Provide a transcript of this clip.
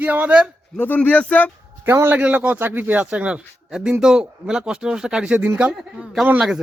কি আমাদের নতুন বিএসএফ কেমন লাগলো কও? চাকরি পেয়ে আসছে একবার, একদিন তো মেলা কষ্ট কষ্ট কাটিছে দিনকাল, কেমন লাগেছে?